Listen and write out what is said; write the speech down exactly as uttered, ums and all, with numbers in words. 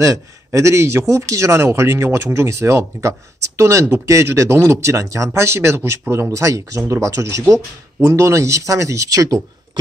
애들이 이제 호흡기 질환에 걸리는 경우가 종종 있어요. 그러니까 습도는 높게 해주되 너무 높진 않게 한 팔십에서 구십 퍼센트 정도 사이 그 정도로 맞춰주시고, 온도는 이십삼에서 이십칠 도. 그